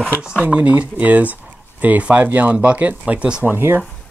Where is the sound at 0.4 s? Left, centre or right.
Right.